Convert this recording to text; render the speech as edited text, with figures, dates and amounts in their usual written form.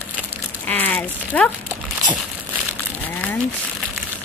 as well. And